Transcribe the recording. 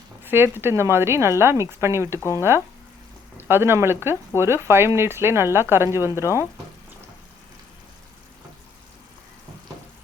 சேர்த்துட்டு இந்த மாதிரி நல்லா மிக்ஸ் பண்ணி விட்டுக்கோங்க. அது நம்மளுக்கு ஒரு 5 மினிட்ஸ்லேயே நல்லா கரைஞ்சி வந்துடும்.